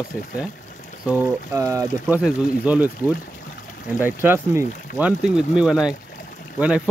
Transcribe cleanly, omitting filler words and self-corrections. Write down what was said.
Process, eh? So the process is always good, and I trust me, one thing with me, when I